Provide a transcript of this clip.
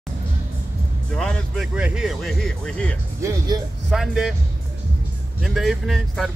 Johannesburg, we're here, we're here, we're here. Yeah. Sunday in the evening, start.